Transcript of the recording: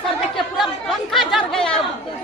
Sir देखिए, पूरा पंखा जर गया।